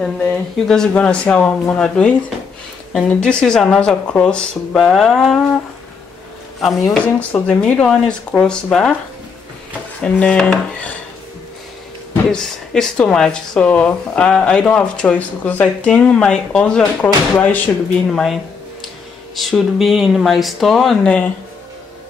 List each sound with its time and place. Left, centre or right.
0.0 s speech: centre
6.6 s speech: centre
10.0 s speech: centre
12.1 s speech: centre